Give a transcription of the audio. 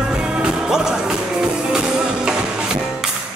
One more time.